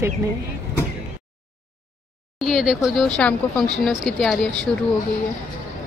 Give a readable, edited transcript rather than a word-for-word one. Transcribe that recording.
देखने। ये देखो जो शाम को फंक्शन है उसकी तैयारियां शुरू हो गई है।